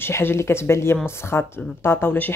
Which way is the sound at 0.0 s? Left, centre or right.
Left.